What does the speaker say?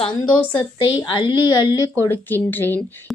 சந்தோஷத்தை அள்ளி அள்ளி கொடுக்கின்றேன்.